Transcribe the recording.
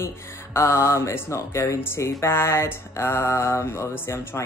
It's not going too bad. Obviously I'm trying